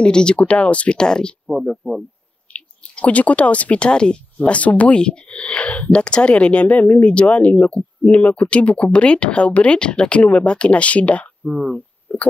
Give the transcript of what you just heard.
Nilijikuta hospitali. Pole pole. Kujikuta hospitali asubuhi, daktari aliniambia, mimi Joan, nimekutibu kubleed, haubleed, lakini umebaki na shida.